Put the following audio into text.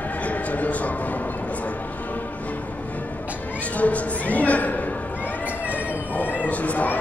はい、じゃあ両者頑張ってください。1対1、3本目。あ、よろしいですか。